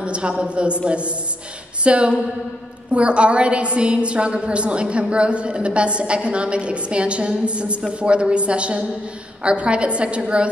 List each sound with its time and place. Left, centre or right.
0.0 s a woman's voice: right